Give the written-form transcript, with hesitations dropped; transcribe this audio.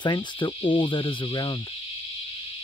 Thanks to all that is around.